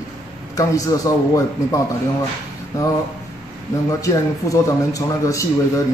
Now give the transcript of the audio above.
刚遗失的时候，我也没办法打电话，然后能够既然副所长能从那个细微的。